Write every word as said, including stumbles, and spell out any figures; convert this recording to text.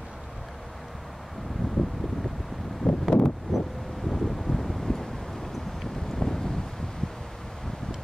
(no speech)